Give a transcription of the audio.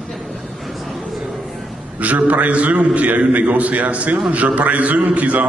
Je présume qu'il y a eu négociation. Je présume qu'ils ont